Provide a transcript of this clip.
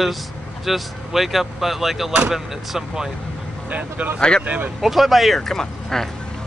Just wake up at like 11 at some point and go to the David. We'll play by ear. Come on. All right.